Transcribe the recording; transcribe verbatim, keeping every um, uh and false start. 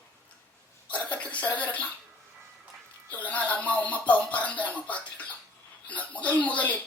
பறக்கிறதுக்கு சிறகு இருக்கலாம். இவ்வளோ நாள் அம்மாவும் அப்பாவும் பறந்து நம்ம பார்த்துருக்கலாம். ஆனால் முதல் முதலில்.